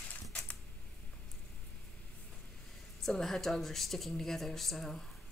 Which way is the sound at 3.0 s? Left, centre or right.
Centre.